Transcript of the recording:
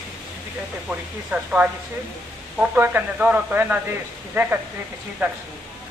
Της επικουρικής ασφάλισης, όπου έκανε δώρο το 1 δις στη 13η σύνταξη.